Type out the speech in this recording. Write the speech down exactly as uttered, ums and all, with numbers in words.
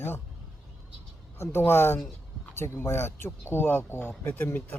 한동안 저기 뭐야 축구하고 배드민턴.